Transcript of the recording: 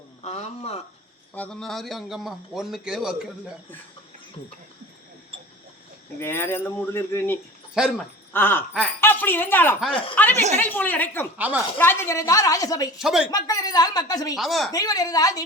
ஆமா. 16 அங்கம்மா ஒண்ணுக்கே வைக்கல. வேற எந்த மூடுல இருக்கிற நீ? சரிம்மா. ஆ. அப்படி இருந்தாலும் அரபி கடல் போல நடக்கும். ஆமா. ராஜ நிறைந்தால் ராஜசபை, சபை. மக்கள் நிறைந்தால் மக்கள் சபை, ஆமா. தெய்வம் நிறைந்தால்.